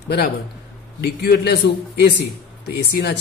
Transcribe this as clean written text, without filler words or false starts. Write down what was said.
બરાબર. ડીક્યુ એટલે શું? એસી. તો એસીના.